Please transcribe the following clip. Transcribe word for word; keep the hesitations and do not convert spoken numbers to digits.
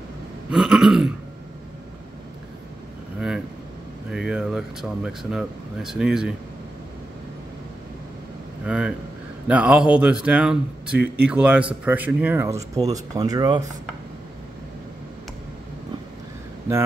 All right, there you go. Look, it's all mixing up nice and easy. All right, now I'll hold this down to equalize the pressure in here. I'll just pull this plunger off. Now,